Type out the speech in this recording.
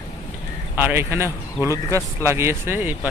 আর এখানে হলুদ গাছ লাগিয়েছে এই।